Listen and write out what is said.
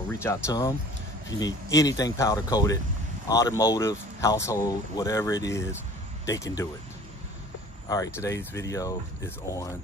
Reach out to them if you need anything powder coated, automotive, household, whatever it is, they can do it. All right, today's video is on